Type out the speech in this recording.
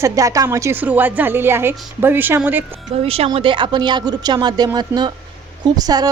सध्या कामाची सुरुवात झालेली आहे. भविष्यामध्ये आपण या ग्रुपच्या माध्यमातून खूप सारं.